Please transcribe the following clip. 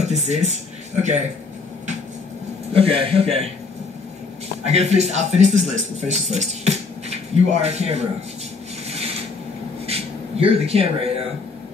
What this is? Okay. Okay. I gotta finish, I'll finish this list. We'll finish this list. You are a camera. You're the camera, you know.